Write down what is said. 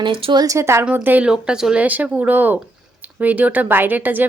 চলছে, তার মধ্যে এই লোকটা চলে এসে পুরো ভিডিওটা বাইরেটা যে।